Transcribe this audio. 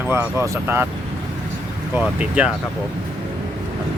ว่าก็สตาร์ท ก็ติดยากครับผม